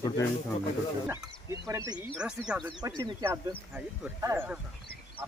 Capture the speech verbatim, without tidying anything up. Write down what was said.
इथपर्यंत ही रस्त्याची हद्द. पश्चिमेची हद्द. हा, इथपर्यंत. हा.